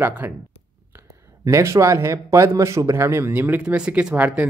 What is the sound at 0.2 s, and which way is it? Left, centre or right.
Speech, centre.